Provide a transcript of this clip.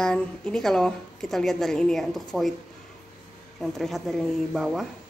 Dan ini kalau kita lihat dari ini ya, untuk void yang terlihat dari bawah.